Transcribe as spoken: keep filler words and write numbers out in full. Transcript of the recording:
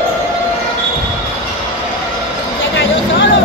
Se cayó solo.